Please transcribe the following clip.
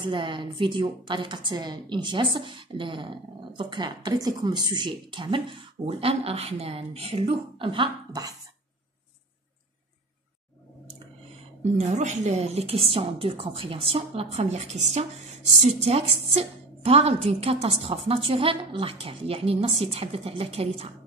الفيديو طريقة الإنجاز. دوكا قريت لكم ال sujet كامل، والآن راح نحلوه مع بعض. نروح les questions de compréhension. La première question: ce texte parle d'une catastrophe naturelle, laquelle؟ يعني النص يتحدث على كارثة.